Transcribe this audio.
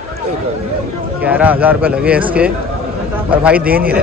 11,000 रुपये लगे इसके, और भाई दे नहीं रहे।